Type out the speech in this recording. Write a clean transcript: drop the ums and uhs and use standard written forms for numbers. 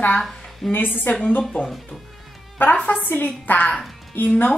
Nesse segundo ponto. Para facilitar e não